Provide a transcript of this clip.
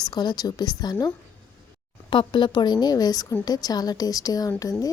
చేసుకోవాలో చూపిస్తాను. పప్పుల పొడిని వేసుకుంటే చాలా టేస్టీగా ఉంటుంది.